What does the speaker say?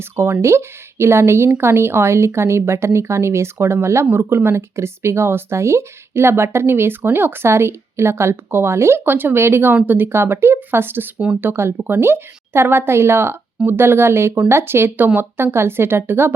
వేసుకోండి. ఇలా నెయ్యిని కానీ ఆయిల్ని కానీ బటర్ని కానీ వేసుకోవడం వల్ల మురుకులు మనకి క్రిస్పీగా వస్తాయి. ఇలా బటర్ని వేసుకొని ఒకసారి ఇలా కలుపుకోవాలి. కొంచెం వేడిగా ఉంటుంది కాబట్టి ఫస్ట్ స్పూన్తో కలుపుకొని తర్వాత ఇలా ముద్దలుగా లేకుండా చేత్తో మొత్తం కలిసేటట్టుగా.